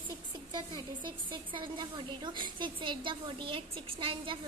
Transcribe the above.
6 6 za 36, 6 7 za 42, 6 8 za 48, 6 9 za.